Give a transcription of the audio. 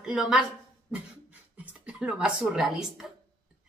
Lo más surrealista.